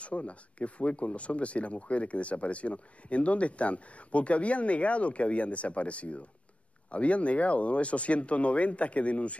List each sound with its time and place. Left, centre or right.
0.0 s speech: left